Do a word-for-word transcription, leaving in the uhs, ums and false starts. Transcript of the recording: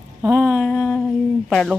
Ay, para los